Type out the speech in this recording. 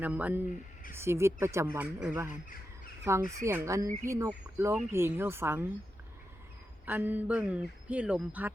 นำอันชีวิตประจำวัน เอิ้นว่า ฟังเสียงอันผีนกร้องเพลงให้ฟัง อันเบิ่งผีลมพัด